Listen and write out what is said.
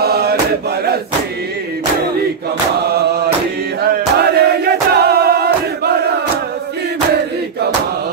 4 बरस की मेरी कमाई है। अरे ये 4 बरस की मेरी कमाई।